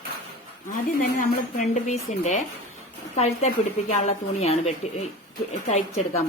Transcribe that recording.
ആദ്യം തന്നെ നമ്മൾ ഫ്രണ്ട് പീസിന്റെ കഴുത്തെ പിടിപ്പിക്കാനുള്ള തുണിയാണ് വെട്ടി തയ്ച്ചെടുക്കാൻ.